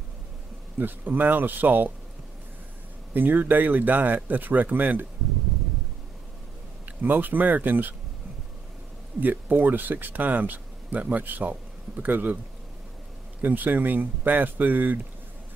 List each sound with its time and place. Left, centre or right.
0.7 s speech: right
3.1 s speech: right
6.9 s speech: right
9.2 s speech: right
13.4 s speech: right